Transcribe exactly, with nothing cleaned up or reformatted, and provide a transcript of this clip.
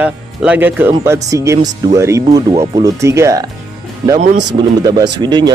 laga keempat SEA Games dua ribu dua puluh tiga. Namun sebelum kita bahas videonya,